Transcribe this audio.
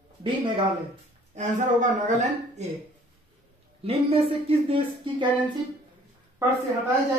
D Meghalaya. Answer होगा नागालैंड ए। निम्न में से किस देश की करेंसी पर से हटाई जाएगी?